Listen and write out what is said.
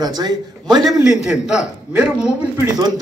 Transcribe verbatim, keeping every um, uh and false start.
चाहिँ मैले पनि लिन्थेँ नि त, मेरो म पनि पीडित हो नि त।